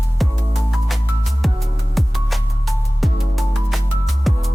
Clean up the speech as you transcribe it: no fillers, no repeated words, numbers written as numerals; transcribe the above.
(no speech)